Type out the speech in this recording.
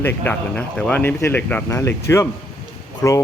เหล็กดัดนะแต่ว่าอันนี้ไม่ใช่เหล็กดัดนะเหล็กเชื่อม โคร